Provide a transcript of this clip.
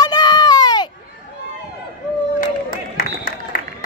Dale!